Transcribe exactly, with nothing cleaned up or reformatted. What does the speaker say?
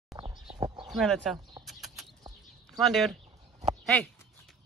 Come here, Litzo. Come on, dude. Hey.